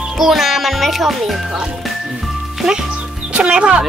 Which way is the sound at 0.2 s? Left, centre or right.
Centre.